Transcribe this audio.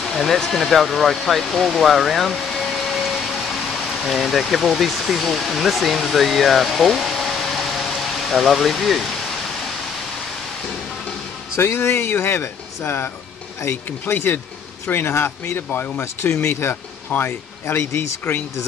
And that's going to be able to rotate all the way around and give all these people in this end of the pool a lovely view. So there you have it. It's a completed 3.5 metre by almost 2 metre high LED screen.